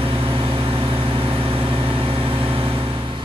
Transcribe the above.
(no speech)